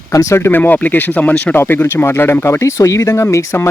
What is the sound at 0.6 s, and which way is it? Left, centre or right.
Speech, left.